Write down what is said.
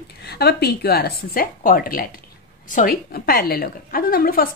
അപ്പോൾ PQRS is a quadrilateral, sorry, parallelogram. അത് നമ്മൾ ഫസ്റ്റ്.